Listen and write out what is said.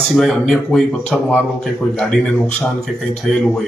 સિવાય અન્ય કોઈ પથ્થરમારો કે કોઈ ગાડીને નુકસાન કે કંઈ થયેલું હોય.